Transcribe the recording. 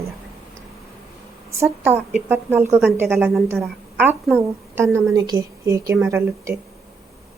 ಸತ್ತ 24 ಗಂಟೆಗಳ ನಂತರ ಆತ್ಮವು ತನ್ನ ಮನೆಗೆ ಏಕೆ ಮರಳುತ್ತೆ?